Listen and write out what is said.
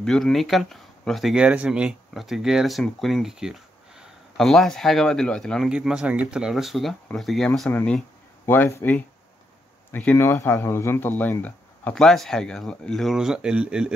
Pure nickel، رحت جاي راسم إيه؟ رحت جاي راسم ال cooling curve. هنلاحظ حاجة بقى دلوقتي، لو أنا جيت مثلا جبت ال aristo ده ورحت جاي مثلا إيه، واقف إيه، اكني واقف على ال horizontal line ده، هتلاحظ حاجة.